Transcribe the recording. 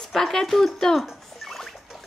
Spacca tutto!